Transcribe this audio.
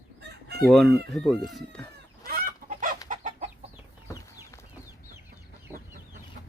보완을 해보겠습니다.